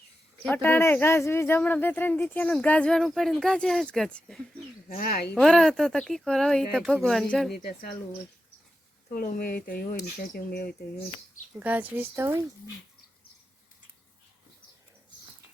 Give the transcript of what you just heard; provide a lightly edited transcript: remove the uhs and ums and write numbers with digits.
અટાણે ગાજવી હમણાં 2-3 દી થયા ને ગાજવાનું પડ્યું ને ગાજે જ ગાજે. હા, ઈ વરસ તો કી કરો, ઈ તો ભગવાન જાણે. તો ચાલુ હોય, થોડો મેં હોય તો હોય ને જાજો મેં હોય તો હોય. ગાજવીજ તો હોય ને.